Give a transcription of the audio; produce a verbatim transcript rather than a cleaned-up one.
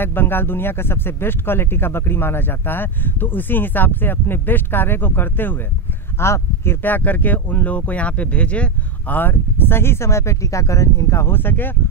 बंगाल दुनिया का सबसे बेस्ट क्वालिटी का बकरी माना जाता है, तो उसी हिसाब से अपने बेस्ट कार्य को करते हुए आप कृपया करके उन लोगों को यहाँ पे भेजें और सही समय पे टीकाकरण इनका हो सके।